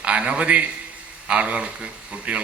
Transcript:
അനവധി ആളുകൾക്ക്, കുട്ടികൾക്ക്.